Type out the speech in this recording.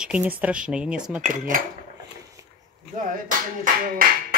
Не страшны, я не смотрю. Я. Да, это, конечно.